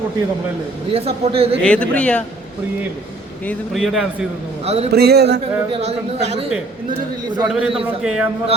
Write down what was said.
Support ചെയ്ത് നമ്മളല്ലേ? പ്രിയ support ചെയ്ത്. ഏത് പ്രിയ? പ്രിയയില്ലേ? ഏത്? പ്രിയ ഡാൻസ് ചെയ്തത് നമ്മൾ. അതൊരു പ്രിയ ഏതാ? പെൺകുട്ടിയാണ്. അത് പെൺകുട്ടി. ഇന്നൊരു റിലീസ്. ഒരുപാട് പേര് നമ്മൾ ഗേയാന്ന്.